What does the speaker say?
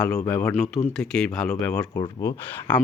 ভালো ব্যবহার, নতুন থেকেই ভালো ব্যবহার করব।